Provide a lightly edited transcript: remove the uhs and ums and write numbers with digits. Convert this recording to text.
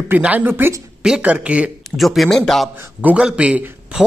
59 rupees पे करके जो पेमेंट आप गूगल पे,